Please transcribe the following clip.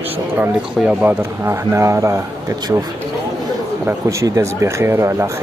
شكرا لك خويا بدر. ها حنا راه كتشوف راه كلشي داز بخير وعلى خير.